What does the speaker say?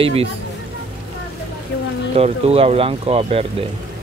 Ibis. Qué bonito. Tortuga blanco a verde.